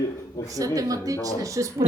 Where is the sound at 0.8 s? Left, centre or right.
Right.